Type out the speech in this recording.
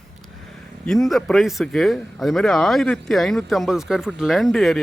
இந்த ப்ரைஸுக்கு அதேமாதிரி 1550 square feet land area.